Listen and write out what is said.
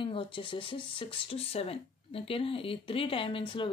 వచ్చేసేసి 6 to 7. ఓకేనా? ఈ 3 టైమింగ్స్లో.